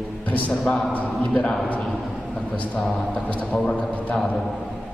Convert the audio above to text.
Preservati, liberati da questa paura capitale.